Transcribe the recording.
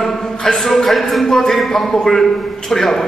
갈수록 갈등과 대립 반복을 초래하고.